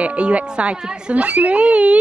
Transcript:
Are you excited for some sweets?